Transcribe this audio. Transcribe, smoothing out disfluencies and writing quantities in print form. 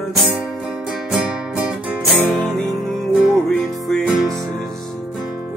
Painting worried faces.